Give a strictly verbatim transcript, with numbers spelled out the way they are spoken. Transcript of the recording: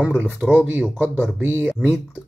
العمر الافتراضي يقدر ب مئة.